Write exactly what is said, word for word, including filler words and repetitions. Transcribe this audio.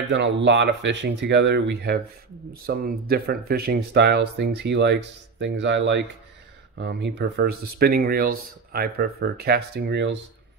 I've done a lot of fishing together. We have some different fishing styles, things he likes, things I like. Um, he prefers the spinning reels. I prefer casting reels.